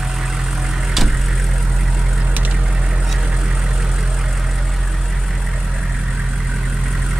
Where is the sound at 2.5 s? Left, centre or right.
Centre.